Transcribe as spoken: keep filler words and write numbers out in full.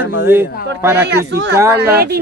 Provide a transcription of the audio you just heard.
Nadie para criticarla.